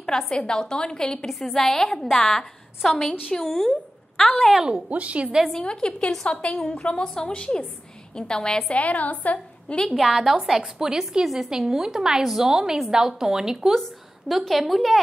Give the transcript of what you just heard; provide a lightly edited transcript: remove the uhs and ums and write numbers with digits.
Para ser daltônico, ele precisa herdar somente um alelo, o XDzinho aqui, porque ele só tem um cromossomo X. Então, essa é a herança ligada ao sexo. Por isso que existem muito mais homens daltônicos do que mulheres.